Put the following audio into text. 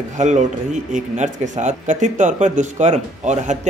घर लौट रही एक नर्स के साथ कथित तौर पर दुष्कर्म और हत्या।